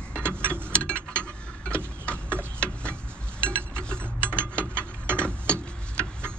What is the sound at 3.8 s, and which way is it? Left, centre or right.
Ratchet, left.